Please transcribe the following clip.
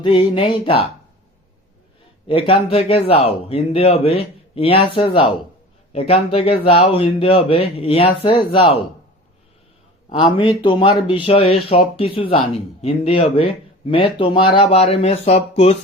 নেই থা। এখান থেকে যাও, হিন্দি হবে ইহা সে যাও। এখান থেকে যাও, হিন্দি হবে ইহা সে যাও। আমি তোমার বিষয়ে সব কিছু জানি, হিন্দি হবে মে তোমারা বারে মে সব কুছ।